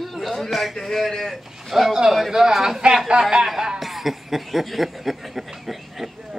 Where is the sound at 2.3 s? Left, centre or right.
Centre.